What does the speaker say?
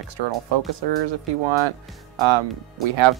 External focusers if you want. We have